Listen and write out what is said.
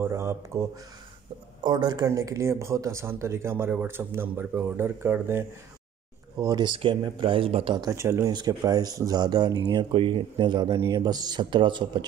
और आपको ऑर्डर करने के लिए बहुत आसान तरीका, हमारे व्हाट्सएप नंबर पे ऑर्डर कर दें। और इसके मैं प्राइस बताता चलूँ, इसके प्राइस ज़्यादा नहीं है, कोई इतने ज़्यादा नहीं है, बस 1750।